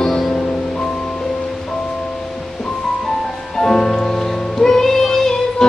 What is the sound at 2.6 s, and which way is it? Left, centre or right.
Music, centre.